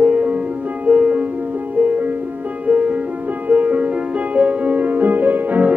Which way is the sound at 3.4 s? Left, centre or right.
Right.